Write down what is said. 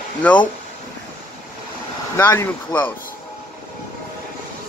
Nope. Not even close.